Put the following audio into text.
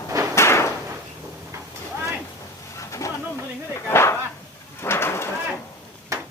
ไป งัวนมตัวนี้คือได้การวะ ไป